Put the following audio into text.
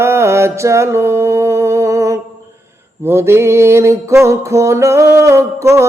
চালক, মোদের কখনো।